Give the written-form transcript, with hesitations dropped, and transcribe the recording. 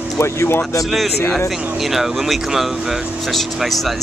What you want them to see in it? I think, you know, when we come over, especially to places like